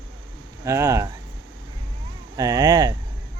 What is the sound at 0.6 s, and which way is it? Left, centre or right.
Speech, centre.